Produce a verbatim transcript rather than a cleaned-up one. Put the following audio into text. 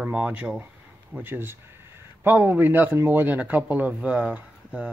Module, which is probably nothing more than a couple of uh, uh,